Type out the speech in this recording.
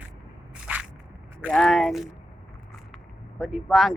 Yan. O, di ba?